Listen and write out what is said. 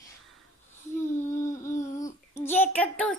ये तो।